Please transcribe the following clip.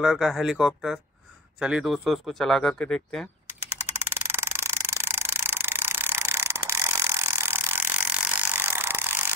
Colour का helicopter. चलिए दोस्तों इसको चला करके देखते हैं।